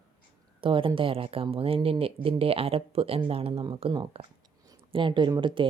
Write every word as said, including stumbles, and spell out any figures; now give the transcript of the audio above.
തോരൻ തയ്യാറാക്കാൻ പോകുന്നത്. ഇതിന്റെ ഇതിന്റെ അരപ്പ് എന്താണെന്ന് നമുക്ക് നോക്കാം. ഇതിനായിട്ട് ഒരു മുറി തേങ്ങ.